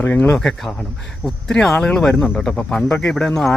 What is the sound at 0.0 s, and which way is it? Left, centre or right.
Speech, left.